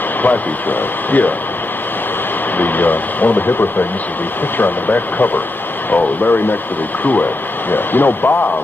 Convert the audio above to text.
Classy trash. Yeah. One of the hipper things is the picture on the back cover. Oh, Larry next to the Cruette. Yeah. You know, Bob.